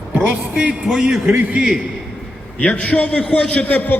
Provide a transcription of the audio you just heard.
Простить твої гріхи. Якщо ви хочете.